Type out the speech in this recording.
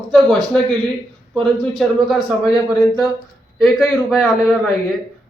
फक्त घोषणा केली, परंतु चर्मकार समाजापर्यंत एकही रुपया आलेला नाही आहे.